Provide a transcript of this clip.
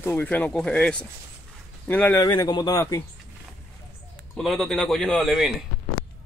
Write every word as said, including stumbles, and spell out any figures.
Tu bife no coge esa. Miren las alevines como están aquí. Como están estos tinacos llenos de alevines.